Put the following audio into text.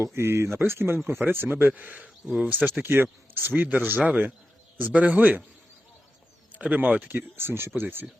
І на Паризькій мирній конференції ми би все ж таки свої держави зберегли, аби мали такі сильніші позиції.